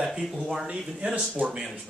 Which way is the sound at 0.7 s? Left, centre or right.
Right.